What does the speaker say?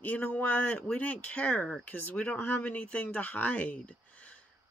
You know what? We didn't care because we don't have anything to hide.